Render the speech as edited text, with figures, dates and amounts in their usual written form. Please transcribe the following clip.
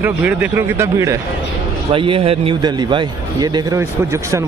भीड़ देख रहे हो कितना भीड़ है भाई। ये है न्यू दिल्ली भाई, ये देख रहे हो, इसको जंक्शन।